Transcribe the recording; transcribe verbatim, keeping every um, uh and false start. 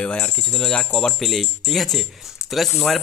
ভাই, আর কিছুদিন আর কভার পেলেই, ঠিক আছে। তো গাইস নয়ের।